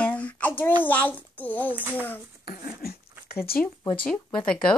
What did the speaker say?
I do like the Could you? Would you? With a goat?